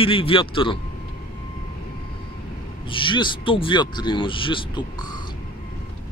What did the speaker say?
Или вятъра. Жесток вятър има, жесток.